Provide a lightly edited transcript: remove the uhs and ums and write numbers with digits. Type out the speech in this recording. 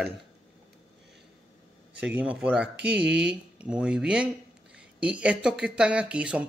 Seguimos por aquí. Muy bien. Y estos que están aquí son